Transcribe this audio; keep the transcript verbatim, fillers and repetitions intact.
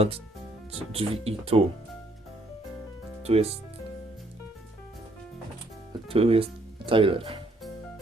Drzwi i tu. Tu jest... Tu jest Tyler.